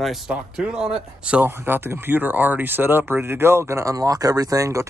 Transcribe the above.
Nice stock tune on it. So I got the computer already set up, ready to go. Gonna unlock everything, go.